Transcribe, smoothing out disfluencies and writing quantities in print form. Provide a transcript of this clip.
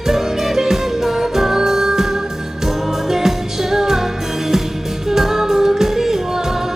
예쁘게 빛나던 모든 추억들이 너무 그리워.